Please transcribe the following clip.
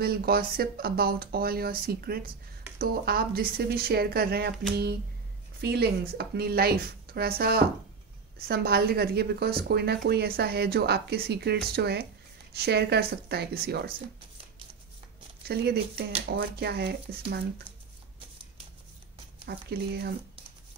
Will gossip about all your secrets. तो आप जिससे भी शेयर कर रहे हैं अपनी फीलिंग्स, अपनी लाइफ, थोड़ा सा संभाल के करिए, because कोई ना कोई ऐसा है जो आपके सीक्रेट्स जो है शेयर कर सकता है किसी और से। चलिए देखते हैं और क्या है इस मंथ आपके लिए। हम।